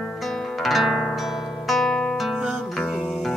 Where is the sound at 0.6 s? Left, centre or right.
Centre.